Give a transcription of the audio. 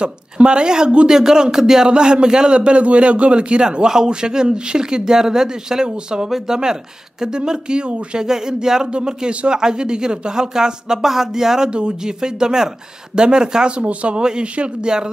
Maarayaha guud ee garoonka diyaaradaha magaalada Beledweyne ee gobolka Hiiraan waxa uu sheegay in shilkii diyaaradeed shalay uu sababay dameer, kadib markii uu sheegay in diyaaraddu markay soo cagidhigi rabto halkaas dhabaha diyaaradda uu jiifay dameer, dameerkaasna uu sababay in shilka diyaaradeed.